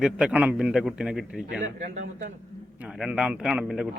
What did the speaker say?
ആദ്യത്തെ കണമ്പിന്റെ കുട്ടീനെ കിട്ടിയിരിക്കുകയാണ്. രണ്ടാമത്തെ കണമ്പിന്റെ കുട്ടി.